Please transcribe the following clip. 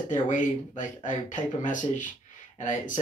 There waiting, like I type a message and I